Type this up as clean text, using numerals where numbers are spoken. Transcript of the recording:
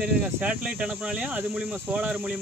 தெரியுதுங்க. சேட்டலைட் அனுப்புனாலையும் அது மூலிமா சோலார் மூலியமாக.